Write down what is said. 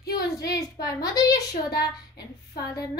He was raised by Mother Yashoda and Father.